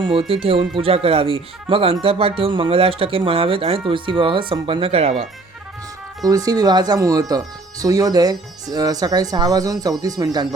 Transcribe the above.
मूर्ती ठेवून पूजा करावी. मग अंतरपाट ठेवून मंगलाष्टके म्हणावेत आणि तुळशी विवाह संपन्न करावा. तुळशी विवाहाचा मुहूर्त सूर्योदय सकाळी 6 वाजून 34 मिनिटांपासून.